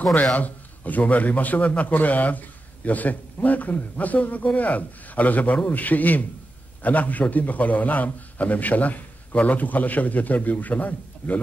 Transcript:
קורה אז? אז הוא אומר לי, מה זאת אומרת מה קורה אז? יוסי, מה קורה? מה זאת אומרת מה קורה אז? הלוא זה ברור שאם אנחנו שולטים בכל העולם, הממשלה כבר לא תוכל לשבת יותר בירושלים. לא, לא.